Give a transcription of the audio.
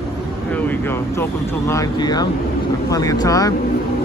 Here we go. It's open until 9 p.m. So plenty of time.